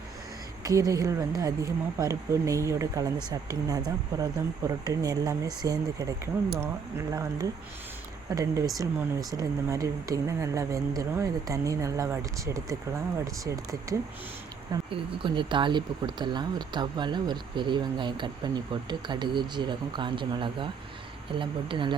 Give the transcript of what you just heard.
கீரைகள் வந்து அதிகமாக பருப்பு நெய்யோடு கலந்து சாப்பிட்டிங்கன்னா தான் புரதம், புரோட்டீன் எல்லாமே சேர்ந்து கிடைக்கும். நல்லா வந்து 2 விசில் 3 விசில் இந்த மாதிரி விட்டிங்கன்னா நல்லா வெந்துடும். இதை தண்ணி நல்லா வடித்து எடுத்துக்கலாம். வடித்து எடுத்துட்டு இதுக்கு கொஞ்சம் தாளிப்பு கொடுத்துடலாம். ஒரு தவாவில் ஒரு பெரிய வெங்காயம் கட் பண்ணி போட்டு கடுகு, ஜீரகம், காஞ்ச மிளகா எல்லாம் போட்டு நல்லா.